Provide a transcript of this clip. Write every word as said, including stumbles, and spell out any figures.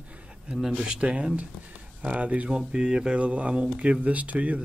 and understand. Uh, these won't be available. I won't give this to you.